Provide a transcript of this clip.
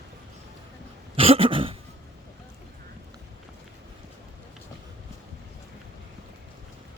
(no speech)